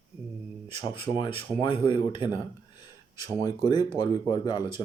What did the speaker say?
সব সময় সময় হয়ে ওঠে না, সময় করে পর্বে পর্বে আলোচনা।